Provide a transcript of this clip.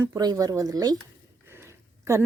புரை வருவதில்லை.